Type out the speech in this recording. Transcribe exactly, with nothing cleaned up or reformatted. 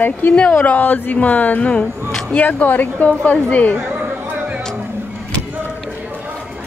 Que neurose, mano. E agora, o que que eu vou fazer?